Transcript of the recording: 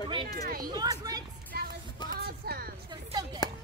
Margaret, that was awesome. So good.